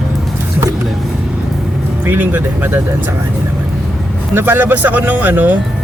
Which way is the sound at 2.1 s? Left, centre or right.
Right.